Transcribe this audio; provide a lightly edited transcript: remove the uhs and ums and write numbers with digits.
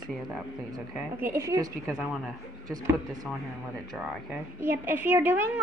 See that, please, okay? Okay, if you're just because I want to just put this on here and let it dry, okay? Yep, if you're doing